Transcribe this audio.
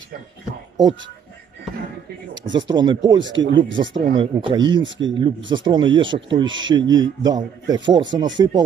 Ze strony polskiej lub ze strony ukraińskiej, lub ze strony jeszcze kto jeszcze jej dał te forsy nasypał.